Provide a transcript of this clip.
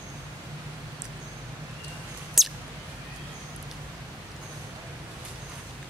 (no speech)